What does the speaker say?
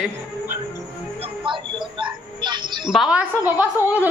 বাবা আসো, বাবা আসো।